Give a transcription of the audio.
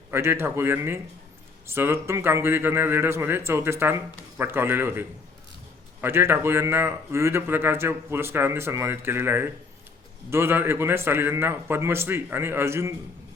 अजय ठाकूर यांनी सर्वोत्तम कामगिरी करणाऱ्या रेडर्समध्ये चौथे स्थान पटकावलेले होते. अजय ठाकूर यांना विविध प्रकारच्या पुरस्कारांनी सन्मानित केलेले आहे. 2019 साली त्यांना पद्मश्री आणि अर्जुन.